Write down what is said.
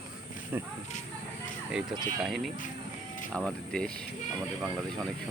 এইটা হচ্ছে কাহিনী। আমাদের দেশ, আমাদের বাংলাদেশ অনেক।